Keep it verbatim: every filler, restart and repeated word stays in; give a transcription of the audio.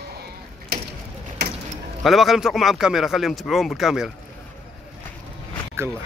خلي خليهم يترقوا معاهم الكاميرا، خليهم يتبعوهم بالكاميرا. الله.